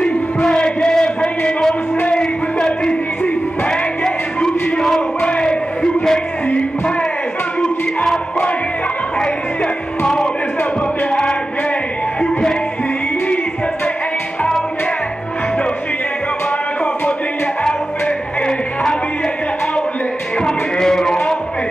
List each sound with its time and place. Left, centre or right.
0.0 s a sound: centre
3.6 s music: centre
5.2 s a sound: left
8.0 s music: centre
10.0 s music: centre
20.3 s music: centre